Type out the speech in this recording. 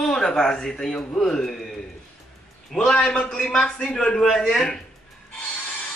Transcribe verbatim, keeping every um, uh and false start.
Udah pasti itu ya gue. Mulai mengklimaks nih dua-duanya.